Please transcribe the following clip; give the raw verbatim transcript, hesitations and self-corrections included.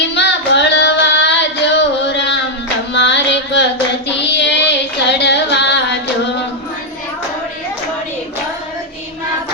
માં ભળવા દો રામ, તમારે પગથિયે ચડવા દો. મને થોડી થોડી ભક્તિમાં.